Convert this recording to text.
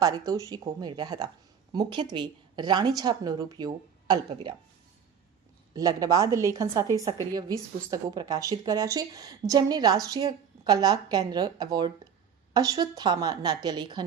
પારિતોષિકો મેળવ્યા હતા, મુખ્યત્વે રાણીછાપનો રૂપિયો, અલ્પવિરામ. લગ્ન બાદ લેખન સાથે સક્રિય, 20 પુસ્તકો પ્રકાશિત કર્યા છે. જેમણે રાષ્ટ્રીય કલા કેન્દ્ર એવોર્ડ, અશ્વત્થામા નાટ્ય લેખન.